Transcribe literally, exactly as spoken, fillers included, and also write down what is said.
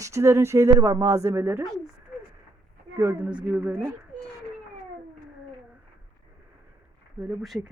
İşçilerin şeyleri var, malzemeleri. Gördüğünüz gibi böyle. Böyle bu şekilde.